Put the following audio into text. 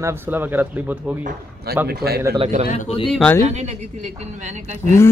अब सुलह वगैरह थोड़ी बहुत होगी, बाकी कोई नहीं, अल्लाह ताला करम। हाँ जी। लगी थी, लेकिन मैंने कहा।